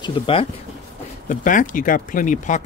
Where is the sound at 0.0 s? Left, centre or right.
Left.